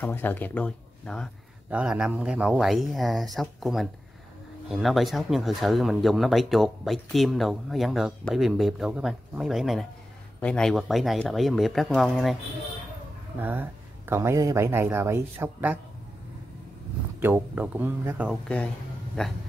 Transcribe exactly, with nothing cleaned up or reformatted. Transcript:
Không có sợ kẹt đuôi. Đó, đó là năm cái mẫu bẫy à, sóc của mình. Thì nó bẫy sóc nhưng thực sự mình dùng nó bẫy chuột, bẫy chim đồ nó vẫn được, bẫy bìm bịp đồ các bạn. Mấy bẫy này nè, bẫy này hoặc bẫy này là bẫy bìm bịp rất ngon nha anh em. Đó, còn mấy cái bẫy này là bẫy sóc đất, chuột đồ cũng rất là ok. Rồi.